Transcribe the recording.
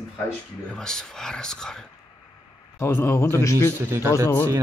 Freispiele. Ja, was war das gerade? 1000 Euro runtergespielt. Nächste, Digga, 1000 Euro.